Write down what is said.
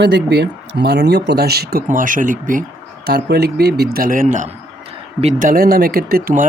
দেখবে মাননীয় প্রধান শিক্ষক মহাশয় লিখবে, তারপরে লিখবে বিদ্যালয়ের নাম। বিদ্যালয়ের নাম এক্ষেত্রে তোমার।